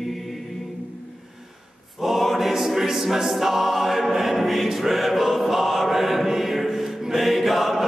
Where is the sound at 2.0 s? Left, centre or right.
Centre.